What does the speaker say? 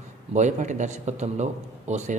బోయపాటి దర్శకత్వంలో ఓ